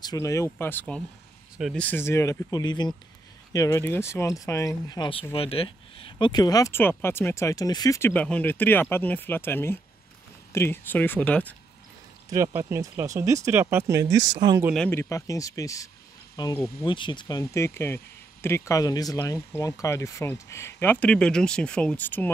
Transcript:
So now you pass come. So this is the area the people living here already. You see one fine house over there. Okay, we have two apartment height on a 50 by 100, three apartment flat. I mean, three. Sorry for that. Three apartment flat. So this three apartment, this angle now be the parking space angle, which it can take three cars on this line, one car at the front. You have three bedrooms in front with two.